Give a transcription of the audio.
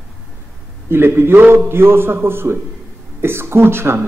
Y le pidió Dios a Josué: escúchame.